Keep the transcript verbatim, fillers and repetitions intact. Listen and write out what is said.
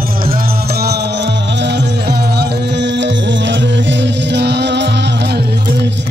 Rama Hare Hare. Hare Krishna, Hare Krishna.